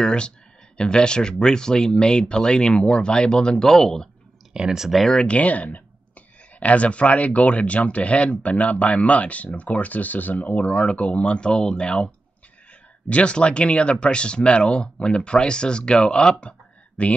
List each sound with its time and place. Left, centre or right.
0.0 s speech: left
3.6 s speech: centre
4.6 s speech: centre
5.2 s speech: left
13.1 s speech: left